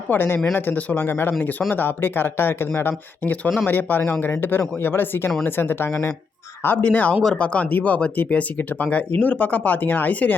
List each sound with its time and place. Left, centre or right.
0.1 s speech: left
0.5 s speech: left
0.9 s speech: left
6.8 s speech: left